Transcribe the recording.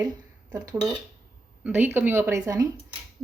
तर थोडं दही कमी वापरायचं आणि.